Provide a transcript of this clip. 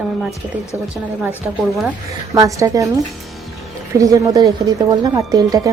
আমার মাছ খেতে ইচ্ছে করছে না, তাই মাছটা করবো না। মাছটাকে আমি ফ্রিজের মধ্যে রেখে দিতে বললাম। আর তেলটাকে